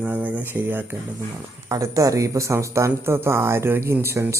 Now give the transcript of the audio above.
ശരിയാക്കേണ്ടതുമാണ്. അടുത്ത അറിയിപ്പ്, സംസ്ഥാനത്ത് ആരോഗ്യ ഇൻഷുറൻസ്.